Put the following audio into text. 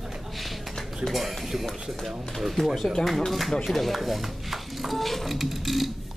Do you want to sit down? You want to sit down? No, she doesn't sit down.